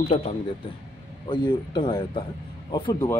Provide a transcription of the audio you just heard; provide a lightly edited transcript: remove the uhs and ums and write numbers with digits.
उल्टा टांग देते हैं और ये टंगा जाता है और फिर दोबारा।